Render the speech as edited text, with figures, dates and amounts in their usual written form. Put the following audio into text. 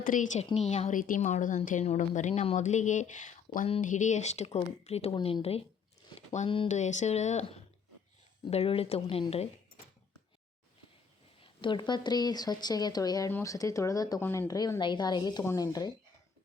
ಚಟ್ನಿ ಯಾವ ರೀತಿ ಮಾಡೋದು ಅಂಥೇಳಿ ನೋಡೋಣ ಬರ್ರಿ. ನಾ ಮೊದಲಿಗೆ ಒಂದು ಹಿಡಿಯಷ್ಟು ಕೊಬ್ಬರಿ ತೊಗೊಂಡೇನಿ ರೀ, ಒಂದು ಎಸಳು ಬೆಳ್ಳುಳ್ಳಿ ತೊಗೊಂಡೇನಿ ರೀ. ದೊಡ್ಡಪತ್ರೆ ಸ್ವಚ್ಛಗೆ 2-3 ಸತಿ ತೊಳೆದು ತೊಗೊಂಡೇನಿ ರೀ. ಒಂದು 5-6 ಎಲೆ ತೊಗೊಂಡೇನಿ ರೀ.